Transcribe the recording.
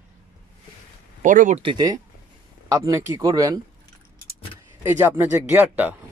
পরবর্তীতে আপনি কি করবেন, এই যে আপনার যে গিয়ারটা,